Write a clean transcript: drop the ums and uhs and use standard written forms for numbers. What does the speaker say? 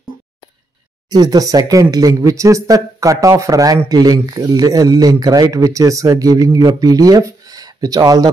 is the second link, which is the cutoff rank link, right, which is giving you a PDF, which all the